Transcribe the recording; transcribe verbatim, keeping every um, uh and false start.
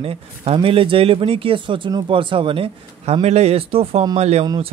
हामीले जहिले पनि के सोच्नुपर्छ भने हामीलाई यस्तो फर्ममा ल्याउनु छ।